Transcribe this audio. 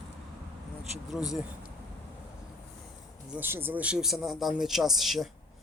Значить, друзі, залишився на даний час ще.